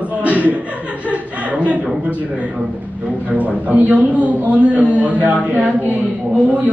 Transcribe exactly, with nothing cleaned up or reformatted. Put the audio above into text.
썰이 영국 연구진의 그런 연구 결과가 있다. 영국 어느 대학의 대학의 뭐, 모.